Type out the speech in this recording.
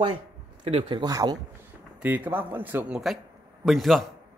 Quay cái điều khiển có hỏng thì các bác vẫn sử dụng một cách bình thường.